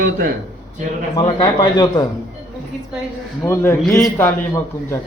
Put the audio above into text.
होतं. तुम्हाला काय पाहिजे होतं? मुलगीच पाहिजे. मुलगीच आली मग तुमच्या.